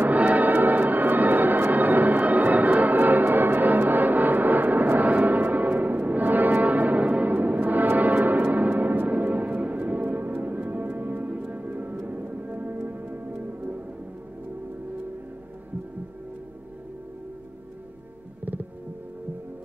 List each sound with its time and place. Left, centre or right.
0.0 s music: right
18.4 s music: right